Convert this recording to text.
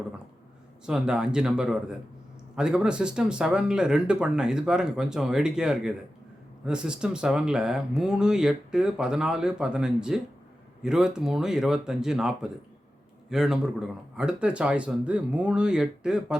கொடுக்கணும். ஸோ அந்த 5 நம்பர் வருது. அதுக்கப்புறம் சிஸ்டம் 7இல் 2 பண்ணேன். இது பாருங்கள், கொஞ்சம் வேடிக்கையாக இருக்குது. அந்த சிஸ்டம் 7இல் 3, 8, 14, 15, 23, 25, 40, 7 நம்பர் கொடுக்கணும். அடுத்த சாய்ஸ் வந்து 3, 8,